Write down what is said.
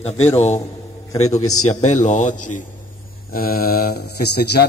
Davvero credo che sia bello oggi festeggiare.